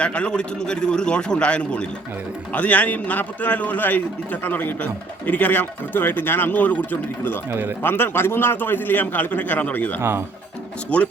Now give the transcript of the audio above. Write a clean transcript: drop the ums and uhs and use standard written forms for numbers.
കള്ള് കുടിച്ചൊന്നും കരുതി ഒരു ദോഷം ഉണ്ടായാലും പോണില്ല. അത് ഞാൻ ഈ 44 കൊല്ലമായി ഈ ചെത്താൻ തുടങ്ങിയിട്ട് എനിക്കറിയാം കൃത്യമായിട്ട്. ഞാൻ അന്ന് മുതൽ കുടിച്ചോണ്ടിരിക്കുന്നതാണ്. 13-ാമത്തെ വയസ്സിൽ ഞാൻ കാളിപ്പനെ കയറാൻ തുടങ്ങിയതാണ്. സ്കൂളിൽ.